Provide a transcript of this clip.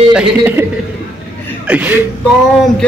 एकदम।